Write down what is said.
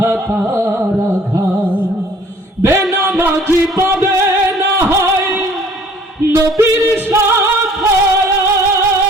তার আঘাত। বেনামাজি পাবে না হয় নবীর সাফায়াত।